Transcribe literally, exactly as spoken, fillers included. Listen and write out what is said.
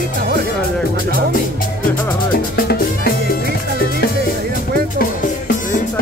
Jorge, La yeguita. La yeguita le dicen, ahí le han puesto. Sí, está.